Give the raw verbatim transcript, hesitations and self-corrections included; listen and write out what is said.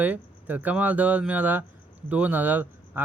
तर कमाल दर मिळाला दोन हजार.